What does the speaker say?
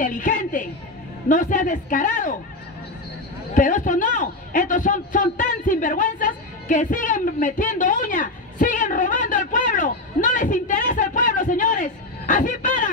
Inteligente, no seas descarado. Pero esto no, estos son tan sinvergüenzas que siguen metiendo uña, siguen robando al pueblo. No les interesa el pueblo, señores. Así para.